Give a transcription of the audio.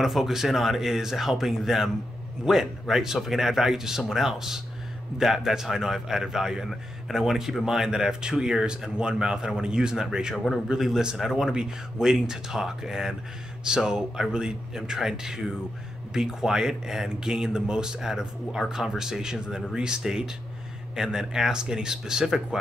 To focus in on is helping them win, right? So if I can add value to someone else, that's how I know I've added value. And I want to keep in mind that I have two ears and one mouth, and I want to use in that ratio. I want to really listen. I don't want to be waiting to talk. And so I really am trying to be quiet and gain the most out of our conversations, and then restate and then ask any specific